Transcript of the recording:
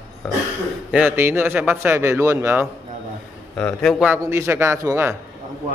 Thế là tí nữa sẽ bắt xe về luôn phải không? Dạ vâng. Thế hôm qua cũng đi xe ca xuống à? Hôm qua.